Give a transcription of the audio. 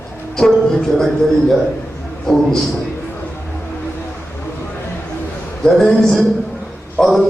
Çok büyük emekleriyle kurmuştur. Derneğimizin adını